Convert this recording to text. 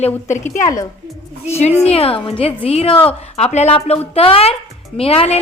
उत्तर किती आलं? 0, म्हणजे 0. आपल्याला आपलं उत्तर मिळाले.